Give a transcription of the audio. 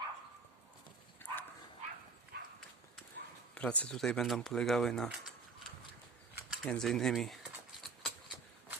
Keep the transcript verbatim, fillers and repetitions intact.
Prace tutaj będą polegały na między innymi.